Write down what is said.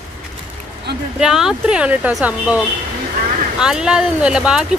രാത്രിയാണ് കേട്ടോ സംഭവം, അല്ലാതെ ഒന്നുമല്ല. ബാക്കി.